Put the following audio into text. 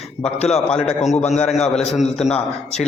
భక్తుల పాలిట కొంగు బంగారంగా వెలసిల్లుతున్న శ్రీ.